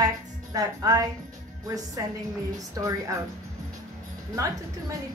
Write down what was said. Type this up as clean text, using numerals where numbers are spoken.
Fact that I was sending the story out, not to too many.